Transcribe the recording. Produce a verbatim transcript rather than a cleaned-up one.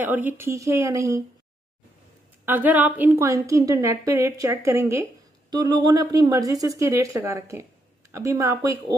और ये ठीक है या नहीं। अगर आप इन कॉइन की इंटरनेट पे रेट चेक करेंगे तो लोगों ने अपनी मर्जी से इसके रेट्स लगा रखे हैं। अभी मैं आपको एक।